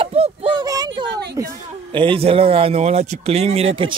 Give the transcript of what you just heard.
Pupú, vengo. Ey, se lo ganó la Chiclín, mire qué.